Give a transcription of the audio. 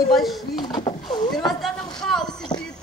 Большими, в первозданном хаосе перед.